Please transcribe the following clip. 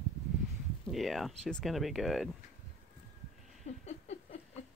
Yeah, she's going to be good.